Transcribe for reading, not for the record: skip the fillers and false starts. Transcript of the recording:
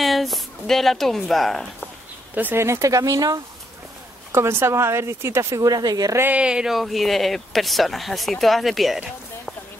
De la tumba. Entonces en este camino comenzamos a ver distintas figuras de guerreros y de personas, así todas de piedra.